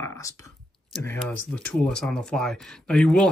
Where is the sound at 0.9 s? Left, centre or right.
Centre.